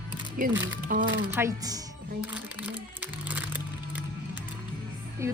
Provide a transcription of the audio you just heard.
얘는 아. 타이츠. 이거.